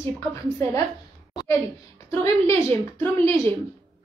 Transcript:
تيبقى ب 5000 ديالي. كثروا غير من les j'aime، كثروا من les j'aime.